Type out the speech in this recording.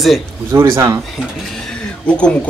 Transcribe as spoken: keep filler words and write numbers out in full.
Mzuri sana. Huko mko.